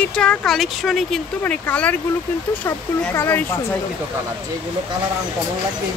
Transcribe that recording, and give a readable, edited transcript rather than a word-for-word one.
এটা কালেকশনই কিন্তু মানে কালারগুলো কিন্তু সবগুলো কালারই সুন্দর। বাছাইকৃত কালার, যেগুলো কালার আনকমন লাগবে।